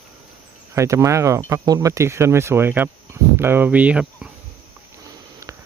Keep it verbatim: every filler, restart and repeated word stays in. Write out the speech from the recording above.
ใครจะมาก็ปักหมุดมาตีเขื่อนไม่สวยครับดอยวาวีครับ